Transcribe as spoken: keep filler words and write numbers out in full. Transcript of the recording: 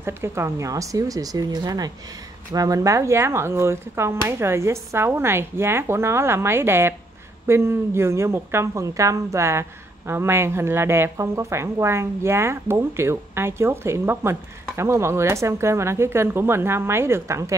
Thích cái con nhỏ xíu xìu xíu như thế này. Và mình báo giá mọi người, cái con máy rờ zét sáu này, giá của nó là máy đẹp, pin dường như một trăm phần trăm và màn hình là đẹp, không có phản quang, giá bốn triệu. Ai chốt thì inbox mình. Cảm ơn mọi người đã xem kênh và đăng ký kênh của mình ha. Máy được tặng kèm.